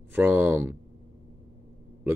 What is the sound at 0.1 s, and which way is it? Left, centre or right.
Speech, centre.